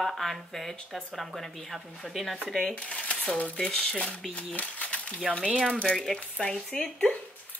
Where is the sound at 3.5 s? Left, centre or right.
Centre.